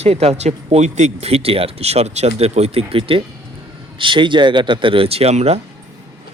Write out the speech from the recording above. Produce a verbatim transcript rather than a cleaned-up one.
এটা হচ্ছে পৈতৃক ভিটে আর কি, শরৎচন্দ্রের পৈতৃক ভিটে, সেই জায়গাটাতে রয়েছি আমরা।